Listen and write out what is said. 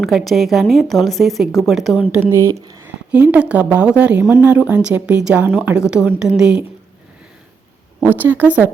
Cut చేయగానే తులసి సిగ్గుపడుతూ ఉంటుంది. ఏంటక్క బావగారు ఏమన్నారు అని చెప్పి జాను అడుగుతూ ఉంటుంది. వచ్చాక.